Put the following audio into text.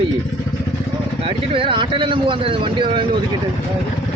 അടിച്ചിട്ട് വേറെ ആട്ടയിലെല്ലാം പോകാൻ തരുന്നു, വണ്ടി ഒതുക്കിയിട്ട്.